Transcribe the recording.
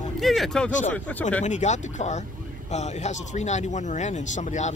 Yeah, tell us. That's okay. When he got the car, it has a 391 rear end, and somebody obviously.